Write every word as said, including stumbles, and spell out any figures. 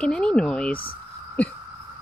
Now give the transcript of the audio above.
Any noise.